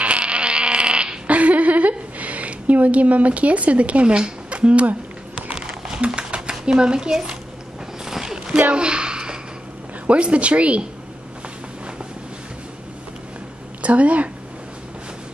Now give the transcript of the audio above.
You want to give Mama a kiss or the camera? Mwah. You Mama a kiss? No. Where's the tree? It's over there.